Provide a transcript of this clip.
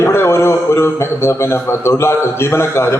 ഇവിടെ ഒരു പിന്നെ തൊഴിലാളി ജീവനക്കാരും.